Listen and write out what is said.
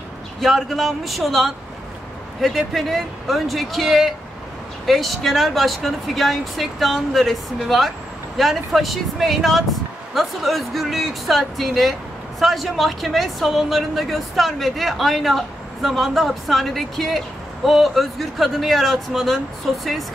Yargılanmış olan HDP'nin önceki eş genel başkanı Figen Yüksekdağ'ın da resmi var. Yani faşizme inat nasıl özgürlüğü yükselttiğini sadece mahkeme salonlarında göstermedi. Aynı zamanda hapishanedeki o özgür kadını yaratmanın, sosyalist